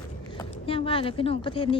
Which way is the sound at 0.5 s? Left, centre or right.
Left.